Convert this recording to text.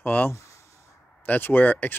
Well, that's where